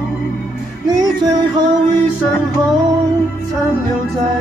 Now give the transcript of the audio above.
你最后一身红，残留在。